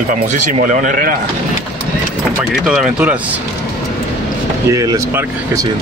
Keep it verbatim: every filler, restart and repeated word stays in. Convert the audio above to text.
El famosísimo León Herrera, compañerito de aventuras. Y el Spark que se